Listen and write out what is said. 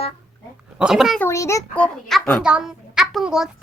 어, 아무거나. 침산 소리 듣고 아픈 점 아픈 곳.